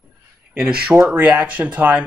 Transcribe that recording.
In a short reaction time,